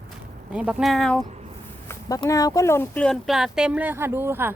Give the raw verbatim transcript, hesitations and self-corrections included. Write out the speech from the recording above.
ไหนบักนาว บักนาวก็หล่นเกลื่อนกลาดเต็มเลยค่ะดูค่ะ